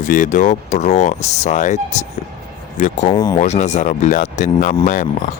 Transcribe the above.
Відео про сайт, в якому можна заробляти на мемах.